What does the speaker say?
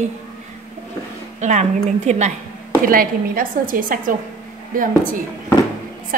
Làm cái miếng thịt này. Thịt này thì mình đã sơ chế sạch rồi. Bây giờ mình chỉ